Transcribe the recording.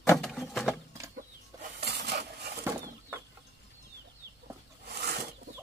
(no speech)